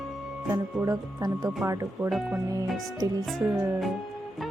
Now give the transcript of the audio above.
తను కూడా తనతో పాటు కూడా కొన్ని స్టిల్స్.